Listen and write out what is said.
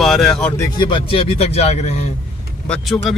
12 और देखिए बच्चे अभी तक जाग रहे हैं। बच्चों का।